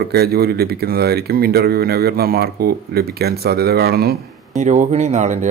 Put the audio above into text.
ജോലി ലഭിക്കുന്നതായിരിക്കും. ഇന്റർവ്യൂവിന് ഉയർന്ന മാർക്ക് ലഭിക്കാൻ സാധ്യത കാണുന്നു. ഈ രോഹിണി നാളിന്റെ